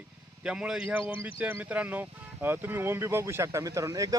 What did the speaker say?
त्यामुळे ह्या ओंबीचे मित्रांनो, तुम्ही ओंबी बघू शकता मित्रांनो, एकदम.